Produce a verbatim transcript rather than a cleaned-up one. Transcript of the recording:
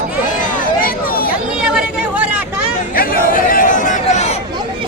ಎಲ್ಲಿಯವರೆಗೆ ಹೋರಾಟ?